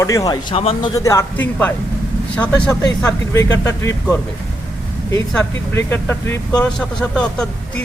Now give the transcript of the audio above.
Body হয়, সামান্য যদি আর্থিং পায়, সাথে সাথে এই সার্কিট ব্রেকারটা ট্রিপ করবে। এই সার্কিট ব্রেকারটা ট্রিপ করার সাথে সাথে অর্থাৎ